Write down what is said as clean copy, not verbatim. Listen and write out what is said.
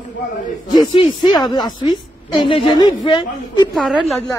Je suis ici à Suisse et les jeunes viennent, ils parlent.